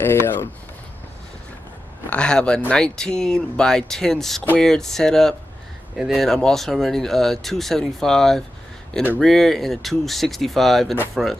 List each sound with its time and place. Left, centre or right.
0.0 s speech: left
2.0 s speech: centre